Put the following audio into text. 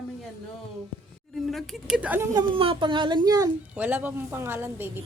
Namin yan, no. Kit-kit, alam naman mga pangalan yan. Wala pa pong pangalan, baby.